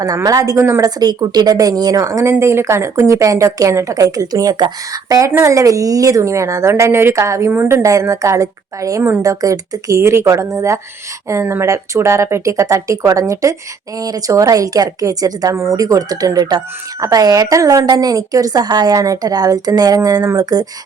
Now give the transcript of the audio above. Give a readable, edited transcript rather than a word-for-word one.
അപ്പം നമ്മളധികം നമ്മുടെ ശ്രീകുട്ടിയുടെ ബനിയനോ അങ്ങനെ എന്തെങ്കിലും കുഞ്ഞി പാൻറ്റൊക്കെയാണ് കേട്ടോ കൈക്കൽ തുണിയൊക്കെ. അപ്പം ഏട്ടന് നല്ല വലിയ തുണി വേണം. അതുകൊണ്ട് തന്നെ ഒരു കാവി മുണ്ടുണ്ടായിരുന്നൊക്കെ ആള് പഴയ മുണ്ടൊക്കെ എടുത്ത് കീറി കുടന്നതാ നമ്മുടെ ചൂടാറപ്പെട്ടിയൊക്കെ തട്ടി കുടഞ്ഞിട്ട് നേരെ ചോറ് അതിലേക്ക് ഇറക്കി വെച്ചിട്ട് ഇതാ മൂടി കൊടുത്തിട്ടുണ്ട് കേട്ടോ. അപ്പം ഏട്ടനുള്ളതുകൊണ്ട് തന്നെ എനിക്കൊരു സഹായമാണ് കേട്ടോ. രാവിലത്തെ നേരം ഇങ്ങനെ നമ്മൾക്ക്.